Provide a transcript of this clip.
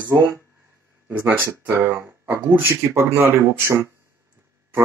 Сезон. Значит, огурчики погнали, в общем.